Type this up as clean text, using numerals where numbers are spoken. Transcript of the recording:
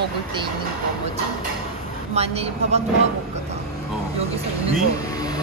먹을 때 있는 거 뭐지? 만약에 바바토아 먹거든. 여기서 있는 위? 거.